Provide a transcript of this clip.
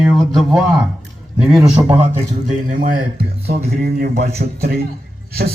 Два. Не вірю, що багатих людей немає. 500 гривнів, бачу 3.